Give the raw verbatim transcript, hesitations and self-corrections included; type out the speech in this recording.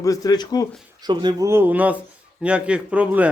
Бистрячку, щоб не було у нас ніяких проблем.